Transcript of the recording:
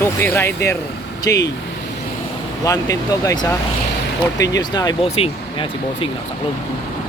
Suzuki Raider J. 110 to guys ha. 14 years na kay Bossing. Ayan si Bossing nasa club.